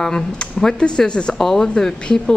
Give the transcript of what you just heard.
What this is, is all of the people